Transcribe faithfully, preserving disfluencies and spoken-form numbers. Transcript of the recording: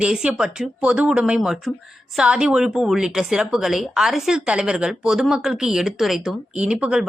தேசிய பற்று, பொது உடைமை மற்றும் சாதி ஒழிப்பு உள்ளிட்ட சிறப்புகளை அரசியல் தலைவர்கள் பொதுமக்களுக்கு எடுத்துரைத்தும் இனிப்புகள்.